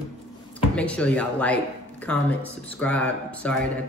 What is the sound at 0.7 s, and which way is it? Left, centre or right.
Speech, centre.